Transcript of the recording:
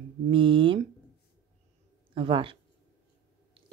Mim var.